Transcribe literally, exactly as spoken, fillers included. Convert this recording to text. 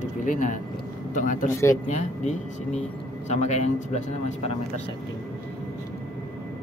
Dipilih. Nah, untuk ngatur speednya di sini sama kayak yang sebelah sana, Mas, parameter setting.